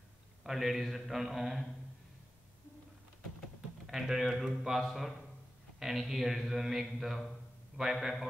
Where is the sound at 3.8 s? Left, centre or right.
Centre.